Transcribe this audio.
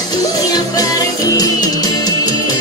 Waktunya pergi.